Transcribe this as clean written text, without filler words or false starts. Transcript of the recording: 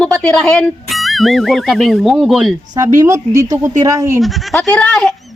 Mo patirahin. Monggol kabing Monggol. Sabi mo, dito ko tirahin. Patirahin.